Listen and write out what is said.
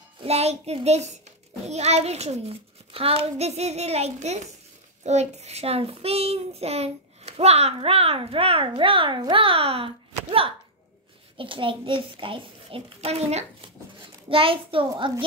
Like this, I will show you how this is like this. So it sharp fins and rah rah rah rah rah rah. It's like this, guys. It's funny, na? Guys, so again.